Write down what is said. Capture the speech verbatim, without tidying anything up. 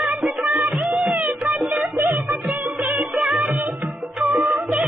सारे, कल भी हंसेंगे प्यारे। होंगे।